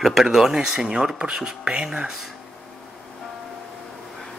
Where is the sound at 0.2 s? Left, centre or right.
Centre.